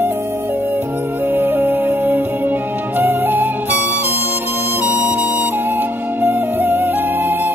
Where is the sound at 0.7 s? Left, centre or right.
Right.